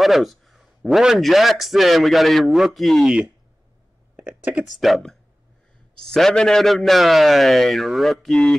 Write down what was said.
Autos. Warren Jackson, we got a rookie ticket stub. 7 out of 9, rookie.